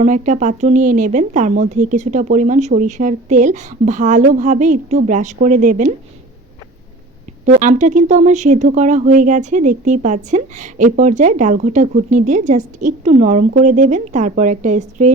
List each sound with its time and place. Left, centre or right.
0.0 s speech: right
7.4 s speech: right